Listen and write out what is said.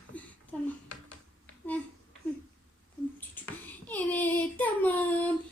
Tamam. Heh, hı. Tamam çocuğum. Evet, tamam.